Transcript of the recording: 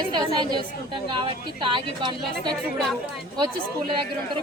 వ్యవసాయం చేసుకుంటాం కాబట్టి తాగి బండ్లు వస్తే చూడరు, వచ్చి స్కూల్ దగ్గర ఉంటారు.